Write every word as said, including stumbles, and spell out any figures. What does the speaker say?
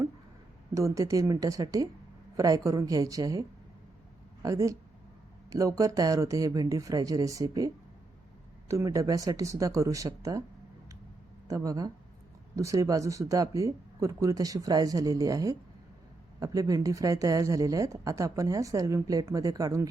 दोन ते तीन मिनटासाठी फ्राय करून घ्यायची आहे. अगदी लवकर तयार होते हे भेंडी फ्रायची रेसिपी. तुम्ही डब्यासाठी सुद्धा करू शकता. तर बघा, दुसरी बाजूसुद्धा आपली कुरकुरीत अशी फ्राय झालेली आहे. आपले भेंडी फ्राय तयार झालेले आहेत. आता आपण ह्या सर्विंग प्लेटमध्ये काढून.